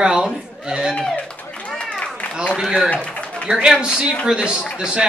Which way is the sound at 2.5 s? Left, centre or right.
Centre.